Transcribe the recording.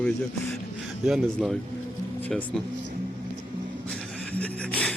Я не знаю, чесно.